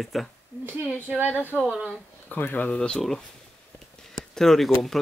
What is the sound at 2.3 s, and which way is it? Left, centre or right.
Speech, left.